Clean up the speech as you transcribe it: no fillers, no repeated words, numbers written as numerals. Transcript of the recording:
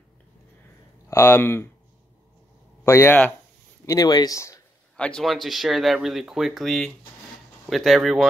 But yeah, anyways, I just wanted to share that really quickly with everyone.